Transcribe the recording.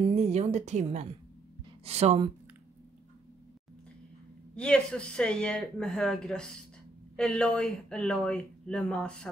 Nionde timmen som Jesus säger med hög röst: Eloi, Eloi, lama.